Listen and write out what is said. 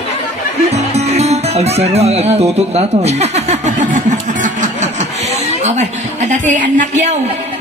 Agsaro, agtutot datoy. Abay, adda ti annak yaw.